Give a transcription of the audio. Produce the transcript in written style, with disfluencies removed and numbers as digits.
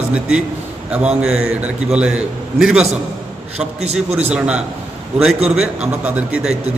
রাজনীতি এবং এটার কি বলে নির্বাচন সব কিছুই পরিচালনা ওরাই করবে। আমরা তাদেরকেই দায়িত্ব।